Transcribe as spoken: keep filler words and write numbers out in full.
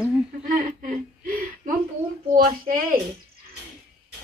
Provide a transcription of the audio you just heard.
Món bún bùa xe.